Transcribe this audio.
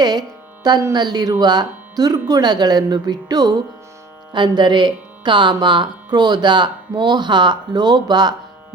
ತನ್ನಲ್ಲಿರುವ ದುರ್ಗುಣಗಳನ್ನು ಬಿಟ್ಟು, ಅಂದರೆ ಕಾಮ, ಕ್ರೋಧ, ಮೋಹ, ಲೋಭ.